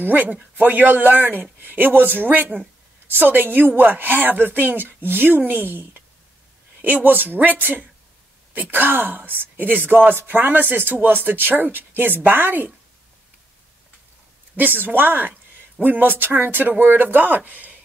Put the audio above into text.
Written for your learning. It was written so that you will have the things you need. It was written because it is God's promises to us, the church, his body. This is why we must turn to the word of God.